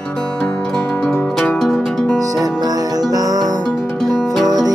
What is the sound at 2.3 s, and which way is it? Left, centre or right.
Music, right.